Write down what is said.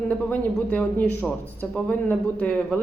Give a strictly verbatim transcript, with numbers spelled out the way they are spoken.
Не повинні бути одні шортс, це повинна бути велика.